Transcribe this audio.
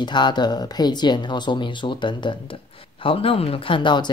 他的配件，然后说明书等等的。好，那我们看到这。